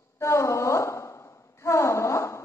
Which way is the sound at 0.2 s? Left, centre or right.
Left.